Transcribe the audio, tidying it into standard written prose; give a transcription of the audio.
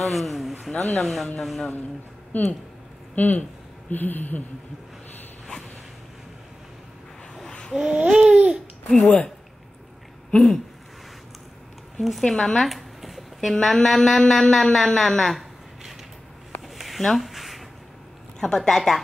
Num num num num num. What? Can you say mama? Say mama, mama, mama, mama. No? How about dada?